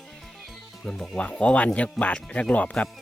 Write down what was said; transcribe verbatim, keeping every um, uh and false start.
เพื่อนบอกว่าขอวันจักบาทจักรอบครับ